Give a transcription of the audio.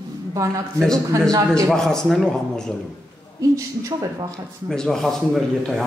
բանակցելու, քննարկելու։ Մեզ վախացնելու, համոզելու։ Ինչով էր վախացնում։ Մեզ վախացնում էր, եթե